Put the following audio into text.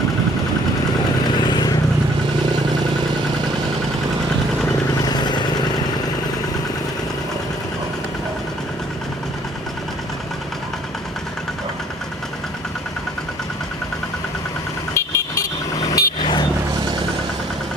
(no speech)